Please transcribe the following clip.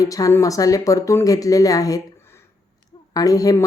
छान मसाले परतून घेतलेले आहेत आणि हे.